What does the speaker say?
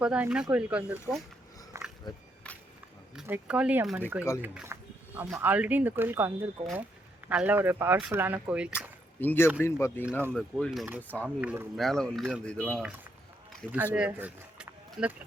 இப்போதான் என்ன கோயிலுக்கு வந்திருக்கோம்? வெக்காளி அம்மன் கோயில். வெக்காளியம்மன். ஆமாம், ஆல்ரெடி இந்த கோயிலுக்கு வந்திருக்கோம். நல்ல ஒரு பவர்ஃபுல்லான கோயில். இங்கே எப்படின்னு பார்த்தீங்கன்னா அந்த கோயில் வந்து சாமி உள்ள மேலே வந்து அந்த இதெல்லாம் எப்படி சொல்றது? இந்த.